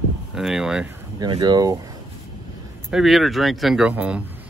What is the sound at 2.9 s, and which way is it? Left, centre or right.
Speech, centre.